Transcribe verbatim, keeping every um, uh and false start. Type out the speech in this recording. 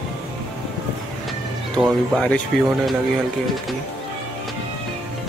तो अभी बारिश भी होने लगी हल्की हल्की।